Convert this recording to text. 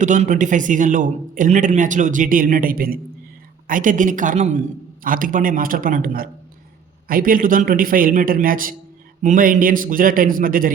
2025 సీజన్లో ఎలిమినేటర్ మ్యాచ్లో GT eliminate అయిపోయింది. అయితే దీనికి కారణం హార్దిక్ పాండ్యా మాస్టర్ ప్లాన్ అంటున్నారు. IPL 2025 eliminator match Mumbai Indians, Gujarat Titans మధ్య జరిగింది.